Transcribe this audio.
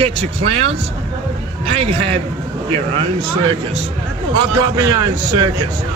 Get your clowns and have your own circus. I've got my own circus.